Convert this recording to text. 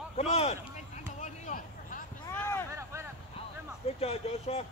Come on. Good job, Joshua.